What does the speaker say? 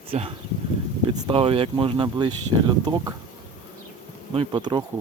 Підставив як можна ближче льоток. Ну і потроху.